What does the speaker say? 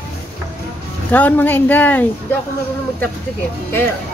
Kaon mga inday. Hindi ako marunong mag-chopstick eh. Kaya.